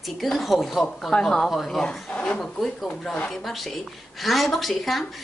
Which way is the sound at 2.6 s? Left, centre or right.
Centre.